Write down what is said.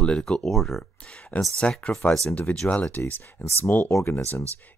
political order, and sacrifice individualities and small organisms.